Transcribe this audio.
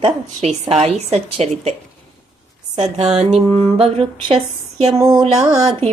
ಶ್ರೀ ಸಾಯಿ ಸಚ್ಚರಿತೆ. ಸದಾ ನಿಂಬವೃಕ್ಷಸ್ಯ.